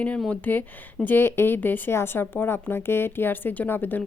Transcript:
দিনের মধ্যে যে এই দেশে আসার পর আপনাকে টিআরসির জন্য আবেদন।